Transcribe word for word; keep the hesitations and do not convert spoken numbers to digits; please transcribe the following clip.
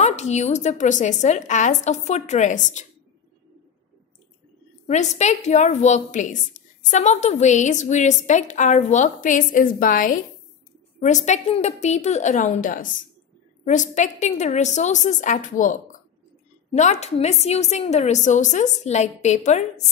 Use the processor as a footrest. Respect your workplace. Some of the ways we respect our workplace is by respecting the people around us, respecting the resources at work, not misusing the resources like paper,